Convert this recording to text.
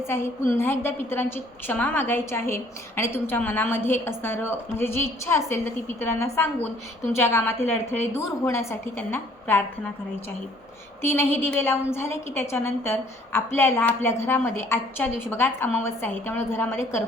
आहे. पुन्हा एकदा पितरांची क्षमा मागायची आहे आणि तुमच्या मनामध्ये असणारं म्हणजे जी इच्छा असेल तर ती पितरांना सांगून तुमच्या कामातील अडथळे दूर होण्यासाठी त्यांना प्रार्थना करायची आहे. तीनही दिवे लावून झाले की त्याच्यानंतर आपल्याला आपल्या घरामध्ये आजच्या दिवशी, बघा आज अमावस्या आहे, त्यामुळे घरामध्ये.